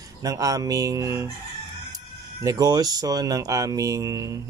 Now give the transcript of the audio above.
Ng aming negosyo, ng aming